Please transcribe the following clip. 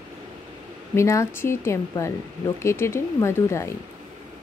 Meenakshi Temple located in Madurai.